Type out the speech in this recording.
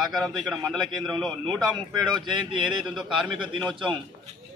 సహకారంతో ఇక్కడ మండల కేంద్రంలో 137వ జయంతి ఏదైతే ఉందో కార్మిక దినోత్సవం.